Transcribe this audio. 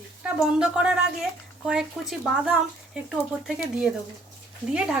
এটা বন্ধ করার আগে কয়েক কুচি বাদাম একটু ওপর থেকে দিয়ে দেবো, দিয়ে ঢাকা।